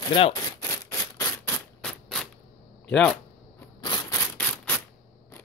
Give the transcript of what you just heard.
Get out. Get out.